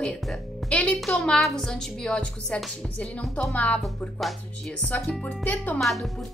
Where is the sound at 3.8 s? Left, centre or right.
Centre.